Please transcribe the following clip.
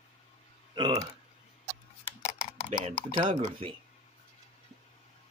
Ugh. Bad photography.